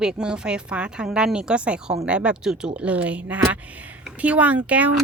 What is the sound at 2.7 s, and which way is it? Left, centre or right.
A woman's voice, right.